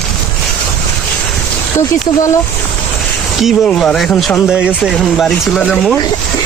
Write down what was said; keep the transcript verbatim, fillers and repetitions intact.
তো কিছু বলো। কি বলবো আর, এখন সন্ধ্যা হয়ে গেছে, এখন বাড়ি চলে যাবো।